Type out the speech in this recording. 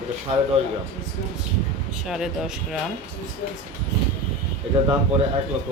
এটা 10.5 গ্রাম। 10.5 গ্রাম। এটার দাম পড়ে 1 লক্ষ।